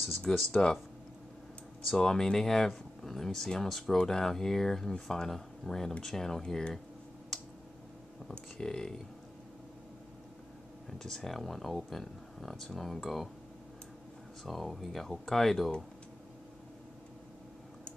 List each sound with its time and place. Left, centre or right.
0.5 s speech: centre
1.9 s speech: centre
7.3 s a sound: centre
8.3 s speech: centre
10.9 s speech: centre
14.4 s speech: centre